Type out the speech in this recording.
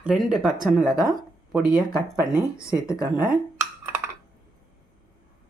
2 பச்சை மிளகாய் பொடியாக கட் பண்ணி சேர்த்துக்கோங்க.